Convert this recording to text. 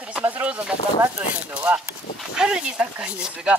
クリスマスローズの仲間というのは春に咲くんですが、